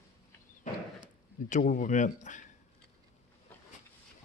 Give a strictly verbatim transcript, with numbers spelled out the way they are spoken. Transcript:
이쪽을 보면.